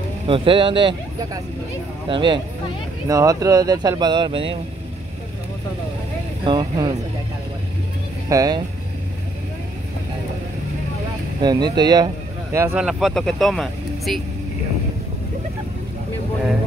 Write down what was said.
¿Usted de dónde es? También. Nosotros de El Salvador venimos. Somos Salvador. ¿Eh? Bendito ya. Ya son las fotos que toma. Sí.